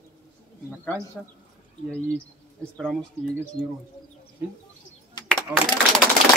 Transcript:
En la cancha, y ahí esperamos que llegue el señor obispo, ¿sí? Ahora.